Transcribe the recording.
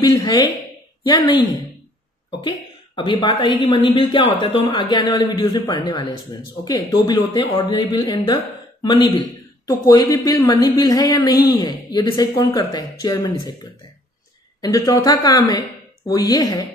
Bill है या नहीं है। ओके, अब ये बात आई कि मनी बिल क्या होता है, तो हम आगे आने वाले वीडियोस में पढ़ने वाले हैं स्टूडेंट्स। ओके, दो बिल होते हैं, ordinary bill and the money bill. तो कोई भी bill money bill है या नहीं है, ये डिसाइड कौन करता है? चेयरमैन डिसाइड करता है। एंड जो चौथा काम है वो ये है।